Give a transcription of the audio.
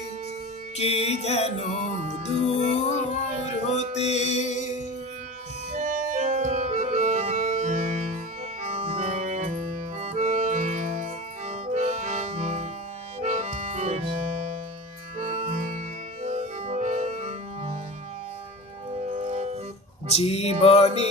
কে যেন দূর হতে। জীবনে।